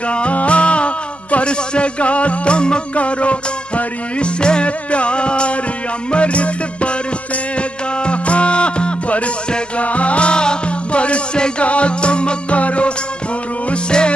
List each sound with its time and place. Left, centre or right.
0.1 s speech: left
2.9 s music: left
4.4 s music: left
9.8 s music: left
12.5 s music: left
13.8 s music: left